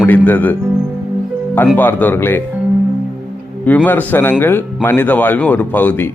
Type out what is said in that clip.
முடிந்தது. அன்பார்ந்தவர்களே, விமர்சனங்கள் மனித வாழ்வின் ஒரு பகுதி.